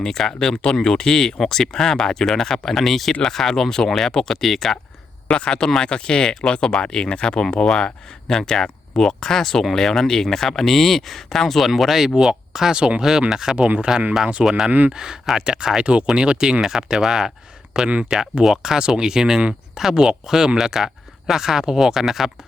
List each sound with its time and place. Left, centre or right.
0.0 s speech: centre
5.3 s speech: left; by 12.1 s centre
12.3 s speech: centre
14.4 s speech: centre
15.8 s speech: right; by 17.3 s centre
17.7 s speech: right